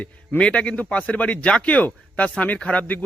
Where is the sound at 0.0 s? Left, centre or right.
Left.